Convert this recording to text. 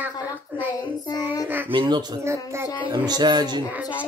خلقنا الإنسان من نطفة أمشاج.